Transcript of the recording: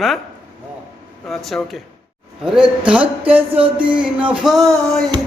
না? আচ্ছা, ওকে। আরে থাকতে যদি না পাই।